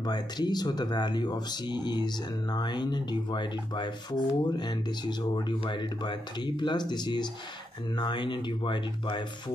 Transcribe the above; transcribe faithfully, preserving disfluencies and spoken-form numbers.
By three. So the value of c is nine divided by four, and this is over divided by three plus this is nine divided by four.